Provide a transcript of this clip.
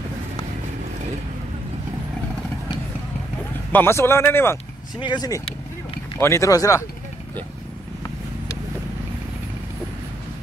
Okay. Bang, masuk belah mana ni bang? Sini ke sini? Oh, ni terus lah. Okay.